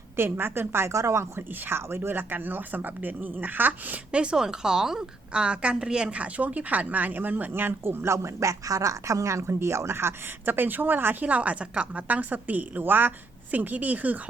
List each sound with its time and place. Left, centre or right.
0.2 s speech: right
1.4 s speech: right
8.1 s speech: right